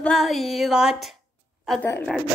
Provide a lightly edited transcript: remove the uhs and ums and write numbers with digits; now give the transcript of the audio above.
What?